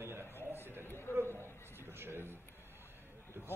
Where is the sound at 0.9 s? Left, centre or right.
Left.